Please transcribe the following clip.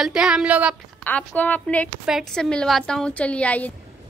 चलते हैं हम लोग, आपको अपने एक पेट से मिलवाता हूँ, चलिए आइए।